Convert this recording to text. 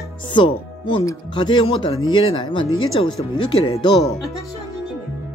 そう。もう家庭を持ったら逃げれない。まあ逃げちゃう人もいるけれど。私は逃げるよ。